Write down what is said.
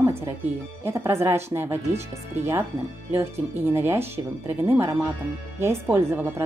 Ароматерапию. Это прозрачная водичка с приятным, легким и ненавязчивым травяным ароматом. Я использовала